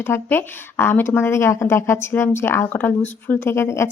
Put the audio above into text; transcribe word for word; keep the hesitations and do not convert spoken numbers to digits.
থাকবে। আর আমি তোমাদের দেখাচ্ছিলাম যে আর কটা লুজ ফুল থেকে।